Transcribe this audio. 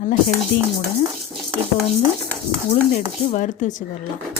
நல்லா ஹெல்த்தியும் கூட. இப்போ வந்து உளுந்து எடுத்து வறுத்து வச்சுக்கிடலாம்.